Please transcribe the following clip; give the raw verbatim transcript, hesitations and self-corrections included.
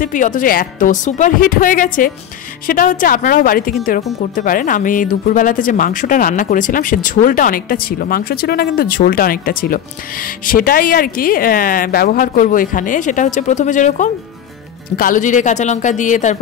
অথচ এত সুপারহিট হয়ে গেছে। সেটা হচ্ছে আপনারাও বাড়িতে কিন্তু এরকম করতে পারেন। আমি দুপুরবেলাতে যে মাংসটা রান্না করেছিলাম সে ঝোলটা অনেকটা ছিল, মাংস ছিল না কিন্তু ঝোলটা অনেকটা ছিল, সেটাই আর কি ব্যবহার করব এখানে। সেটা হচ্ছে প্রথমে যেরকম কালো জিরে কাঁচা লঙ্কা দিয়ে তারপর।